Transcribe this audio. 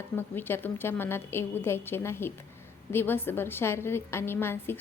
विचार तुमच्या मनात येऊ द्यायचे नाहीत. दिवसभर शारीरिक आणि मानसिक.